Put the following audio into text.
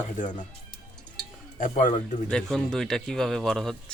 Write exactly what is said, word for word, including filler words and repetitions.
না। এরপর দেখুন দুইটা কিভাবে বড় হচ্ছে।